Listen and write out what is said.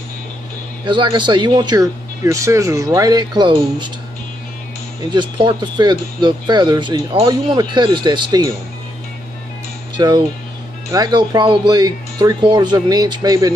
As like I say, you want your scissors right at closed, and just part the feathers, and all you want to cut is that stem. So, and I go probably 3/4 of an inch, maybe an